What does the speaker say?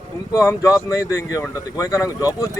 तुमको हम जॉब नहीं देंगे म्हणटा ते. गोंयकारांक जॉबूच.